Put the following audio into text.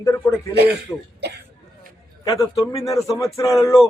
అందరూ కూడా తెలియజేస్తూ గత 9.5 సంవత్సరాలలో.